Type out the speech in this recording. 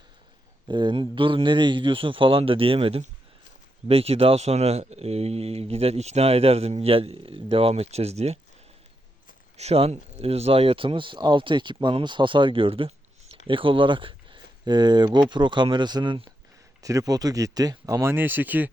Dur nereye gidiyorsun falan da diyemedim. Belki daha sonra gider ikna ederdim gel devam edeceğiz diye. Şu an zayiatımız 6 ekipmanımız hasar gördü. Ek olarak GoPro kamerasının tripodu gitti. Ama neyse ki.